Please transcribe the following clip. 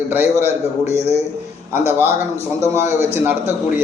டிரைவராக இருக்கக்கூடியது, அந்த வாகனம் சொந்தமாக வச்சு நடத்தக்கூடிய.